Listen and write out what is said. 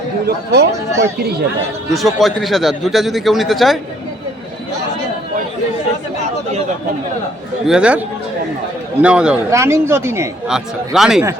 2,35,000। 235,000। দুটা যদি কেউ নিতে চায় 2000 নেওয়া যাবে। রানিং যদি নেয়। আচ্ছা, রানিং।